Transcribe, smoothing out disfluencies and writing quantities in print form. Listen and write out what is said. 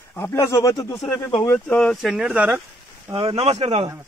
आपल्यासोबत दुसरे बी भाऊ आहेत, शेडनेट धारक. नमस्कार दादा.